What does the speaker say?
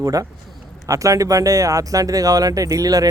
కూడా. అట్లాంటి బండే, అట్లాంటిదే కావాలంటే ఢిల్లీలో.